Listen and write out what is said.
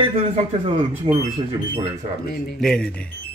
든 상태에서 음식물을 넣으셔야지 음식물 냄새가 안 나죠. 네네. 네네네.